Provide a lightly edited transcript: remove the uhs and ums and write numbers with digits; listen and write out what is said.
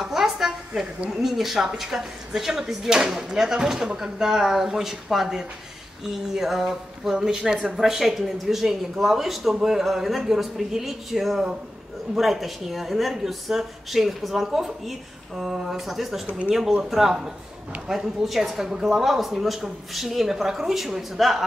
Пенопласта, такая как бы мини-шапочка. Зачем это сделано? Для того, чтобы когда гонщик падает и начинается вращательное движение головы, чтобы энергию распределить, убрать, точнее, энергию с шейных позвонков и, соответственно, чтобы не было травмы. Поэтому получается, как бы голова у вас немножко в шлеме прокручивается, да,